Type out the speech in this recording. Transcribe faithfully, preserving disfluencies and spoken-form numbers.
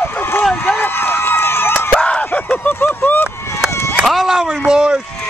All over him, boys.